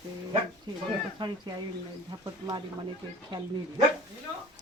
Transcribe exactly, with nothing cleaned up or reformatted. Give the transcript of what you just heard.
તે પછાડીથી આવીને ઝાપટ મારી, મને કંઈ ખ્યાલ નહીં રહ્યો.